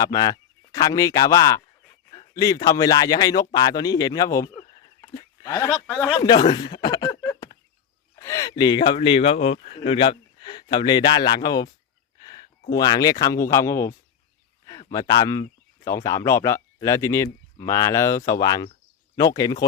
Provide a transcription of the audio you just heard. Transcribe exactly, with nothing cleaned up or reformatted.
ลับมา ครั้งนี้กะว่า รีบทำเวลาอย่าให้นกป่าตัวนี้เห็นครับผม ไปแล้วครับ ไปแล้วครับ โดน รีบครับรีบครับผมดูครับทำเลด้านหลังครับผม ครูอ่างเรียกคำครูคำครับผม มาตามสองสามรอบแล้ว แล้วทีนี้มาแล้วสว่าง นกเห็นคน